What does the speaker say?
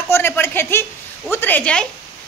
ઠાકોરને પડખેથી ઉતરે જાય.